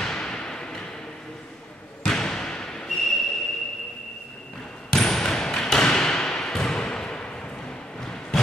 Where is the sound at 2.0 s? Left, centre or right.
Centre.